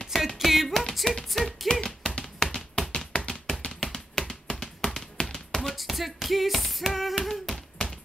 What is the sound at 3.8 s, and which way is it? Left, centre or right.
Tap, centre.